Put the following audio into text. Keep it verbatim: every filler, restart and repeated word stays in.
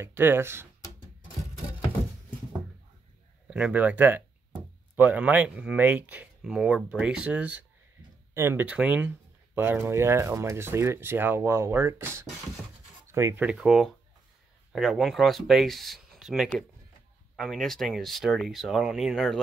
Like this, and it'd be like that. But I might make more braces in between, but I don't know yet. I might just leave it and see how well it works. It's gonna be pretty cool. I got one cross base to make it. I mean, this thing is sturdy, so I don't need another.